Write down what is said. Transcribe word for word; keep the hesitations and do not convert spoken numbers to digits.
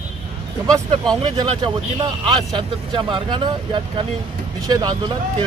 समस्त काँग्रेस जनाच्या वतीनं आज शांततेच्या मार्गानं या ठिकाणी निषेध आंदोलन केलं.